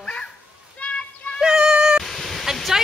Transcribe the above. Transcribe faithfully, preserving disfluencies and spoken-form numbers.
And don't